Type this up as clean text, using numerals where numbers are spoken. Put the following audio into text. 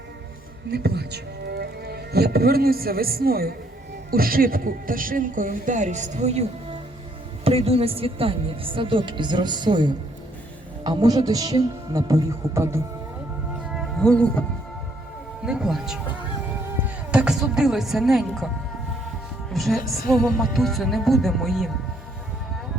Не плач, я повернуся весною, у шибку пташинкою вдарюсь твою. Прийду на світанні в садок із росою, а може, дощем на поріг упаду. Голубко, не плач. Так судилося, ненько, вже слово матусю не буде моїм.